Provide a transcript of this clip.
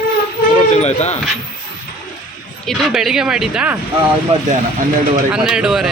3 ತಿಂಗಳಾಯ್ತಾ? ಇದು ಬೆಳಿಗ್ಗೆ ಮಾಡಿದ್ದಾ? ಮಧ್ಯಾಹ್ನ 12:30. 12:30.